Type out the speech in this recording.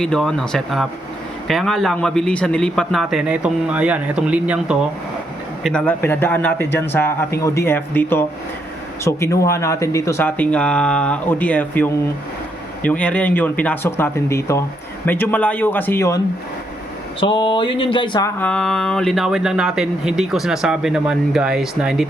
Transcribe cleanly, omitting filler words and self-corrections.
Doon ng setup. Kaya nga lang mabilisan nilipat natin itong, ayan, itong linyang to, pinadaan natin diyan sa ating ODF dito. So kinuha natin dito sa ating ODF yung area yun, pinasok natin dito. Medyo malayo kasi yon. So, yun yun guys ha, linawin lang natin. Hindi ko sinasabi naman guys na hindi